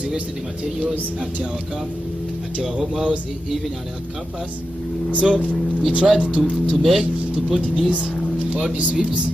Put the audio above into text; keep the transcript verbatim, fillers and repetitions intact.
Wasted materials at our camp, at our home house, e- even at our campus. So we tried to, to make, to put these all the sweeps.